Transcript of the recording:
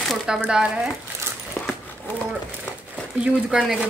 छोटा बड़ा आ रहा है और यूज करने के।